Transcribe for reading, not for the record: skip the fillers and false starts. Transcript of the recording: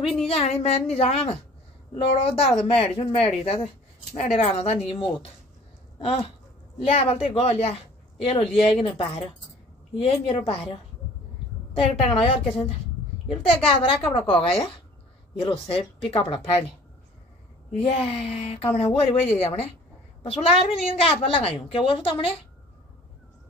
भी नहीं जाने, मैं नहीं जाना। लोड़ो दर्द मैडी सुन मैडी ता मैडी राना ता नहीं मौत। ल्या बल ते गो ल्या ये लो लिया कि न बाहर ये मेरो बाहर ते टांगना यार कैसे ये ते गादरा कपड़ा को गया ये लो से पी कपड़ा फाड़े ये कपड़ा वरी वही जाए मने बस सुलार भी नहीं गात पर लगायूं के वो तो मने।